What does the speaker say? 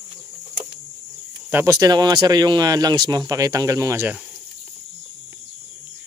Tapos tinan ko nga sir yung langis mo, pakitanggal mo nga sir.